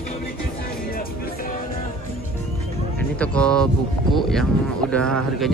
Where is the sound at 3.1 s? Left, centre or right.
Centre.